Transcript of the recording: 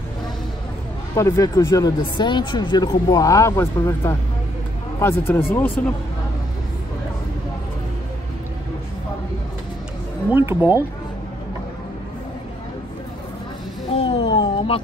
Pode ver que o gelo é decente, gelo com boa água, você pode ver que tá quase translúcido. Muito bom. Com uma